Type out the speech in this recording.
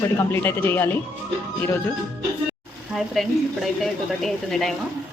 ఒకటి కంప్లీట్ అయితే చేయాలి ఈరోజు. హాయ్ ఫ్రెండ్స్, ఇప్పుడైతే 2:30 అవుతుంది టైము.